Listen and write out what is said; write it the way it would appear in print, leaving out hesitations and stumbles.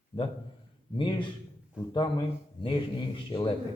Да? Між кутами нижньої щелепи.